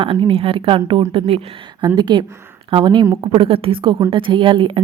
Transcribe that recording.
అని నిహారిక అంటూ ఉంటుంది. అందుకే అవని ముక్కు పుడక తీసుకోకుండా చేయాలి అని.